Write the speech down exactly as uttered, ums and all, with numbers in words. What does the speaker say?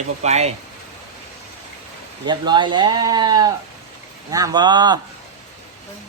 บ่ไป เรียบร้อยแล้ว งามบ่